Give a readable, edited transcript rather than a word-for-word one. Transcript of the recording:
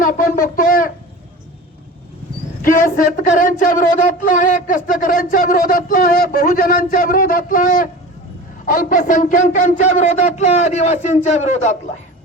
आपण बघतोय की हे शेतकऱ्यांच्या विरोधातलं आहे, कष्टकऱ्यांच्या विरोधातलं आहे, बहुजनांच्या विरोधातलं आहे, अल्पसंख्याकांच्या विरोधातलं आहे, आदिवासींच्या विरोधातलं आहे.